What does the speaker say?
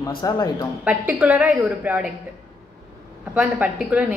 Masala item. பர்டிகுலராக இது ஒரு ப்ராடக்ட். அப்போ அந்த பர்டிகுலர்.